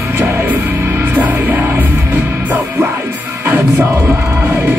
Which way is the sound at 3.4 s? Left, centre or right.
Right.